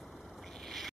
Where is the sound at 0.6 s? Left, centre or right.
Centre.